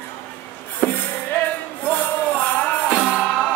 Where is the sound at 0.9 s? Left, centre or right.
Left.